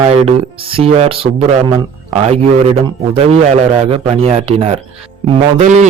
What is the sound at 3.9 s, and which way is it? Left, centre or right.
Speech, centre.